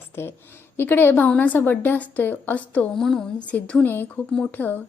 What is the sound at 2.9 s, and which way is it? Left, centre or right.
A woman's voice, centre.